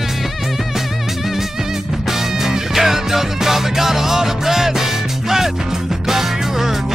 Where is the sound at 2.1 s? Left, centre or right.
Centre.